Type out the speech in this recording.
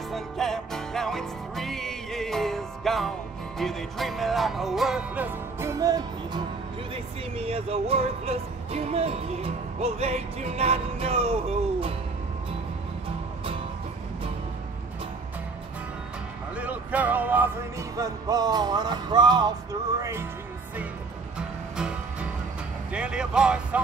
Camp. Now it's 3 years gone. Do they treat me like a worthless human being? Do they see me as a worthless human being? Well, they do not know. My little girl wasn't even born when I crossed the raging sea. Daily a voice.